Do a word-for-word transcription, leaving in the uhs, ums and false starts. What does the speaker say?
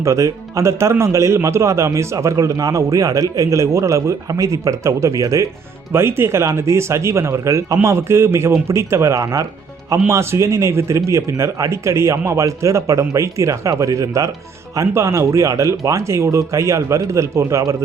அந்த தருணங்களில் மதுராதா மிஸ் அவர்களுடனான உரையாடல் எங்களை ஓரளவு அமைதிப்படுத்த உதவியது. வைத்திய கலாநிதி சஜீவன் அவர்கள் அம்மாவுக்கு மிகவும் பிடித்தவரானார். அம்மா சுயநினைவு திரும்பிய பின்னர் அடிக்கடி அம்மாவால் தேடப்படும் வைத்தியராக அவர் இருந்தார். அன்பான உரையாடல், வாஞ்சையோடு கையால் வருடுதல் போன்ற அவரது.